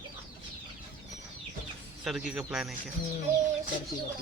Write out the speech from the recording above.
Turkey का plan है क्या? टर्की का।